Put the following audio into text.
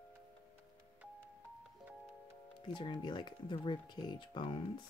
These are going to be like the rib cage bones.